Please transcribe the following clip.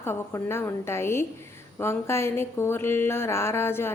అవ్వకుండా ఉంటాయి. వంకాయని కూరల్లో రారాజు.